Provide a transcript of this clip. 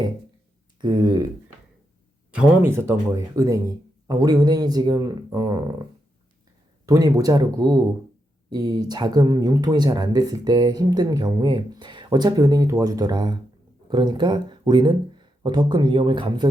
그 경험이 있었던 거예요. 은행이. 아, 우리 은행이 지금 돈이 모자르고 이 자금 융통이 잘 안 됐을 때 힘든 경우에 어차피 은행이 도와주더라. 그러니까 우리는 더 큰 위험을 감수.